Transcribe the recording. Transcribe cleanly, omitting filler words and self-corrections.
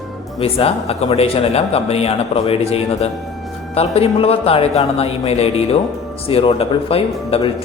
Visa, accommodation എല്ലാം കമ്പനിയാണ് provide ചെയ്യുന്നത്. താല്പര്യമുള്ളവർ താഴെ കാണുന്ന ഇമെയിൽ ഐഡിയിലോ 05522.